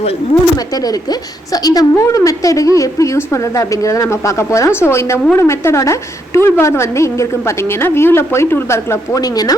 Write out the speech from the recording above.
மூணு மெத்தட் இருக்குது. ஸோ இந்த மூணு மெத்தடையும் எப்படி யூஸ் பண்ணுறது அப்படிங்கிறத நம்ம பார்க்க போகிறோம். ஸோ இந்த மூணு மெத்தடோட டூல் பார் வந்து எங்கே இருக்குன்னு பார்த்தீங்கன்னா, வியூவில் போய் டூல் பார்க்கில் போனீங்கன்னா.